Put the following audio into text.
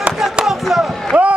14.